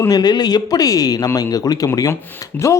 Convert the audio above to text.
சூழ்நிலையில் எப்படி நம்ம இங்கே குளிக்க முடியும்? ஜோ.